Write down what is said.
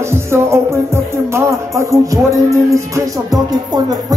So open up your mind. Michael Jordan in this bitch, I'm dunking from the free.